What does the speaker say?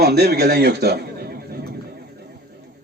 Tamam değil mi? Gelen yok daha.